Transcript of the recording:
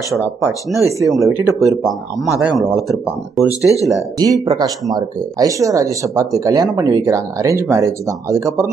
அப்பா சின்ன வயசுலேயே இவங்களை விட்டுட்டு போயிருப்பாங்க. அம்மா தான் இவங்களை வளர்த்துருப்பாங்க. ஒரு ஸ்டேஜ்ல ஜிவி பிரகாஷ்குமாருக்கு ஐஸ்வர்யா ராஜேஷை பார்த்து கல்யாணம் பண்ணி வைக்கிறாங்க. அரேஞ்ச் மேரேஜ் தான். அதுக்கப்புறம்.